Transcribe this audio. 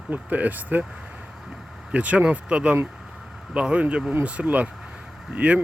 Sıcaklıkta esti. Geçen haftadan daha önce bu mısırlar yem.